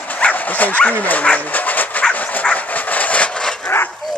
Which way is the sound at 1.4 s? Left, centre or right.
Left.